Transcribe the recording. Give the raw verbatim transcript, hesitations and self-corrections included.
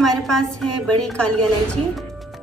हमारे पास है बड़ी काली इलायची।